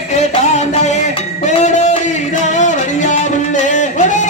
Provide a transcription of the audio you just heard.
தாண்டையே ஓடோடிதா வரியா புள்ளே.